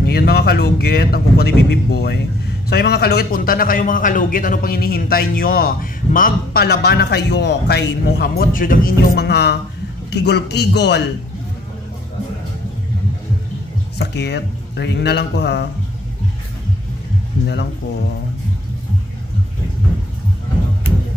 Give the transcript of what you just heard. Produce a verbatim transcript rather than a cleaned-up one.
Ngayon mga kalugit, ang kuko ni Baby Boy. So yung mga kalugit, punta na kayo mga kalugit. Ano pang hinihintay nyo? Magpalaba na kayo kay Mohamud jud ang inyong mga kigol-kigol. Sakit. Ring na lang ko ha. Ring na lang ko.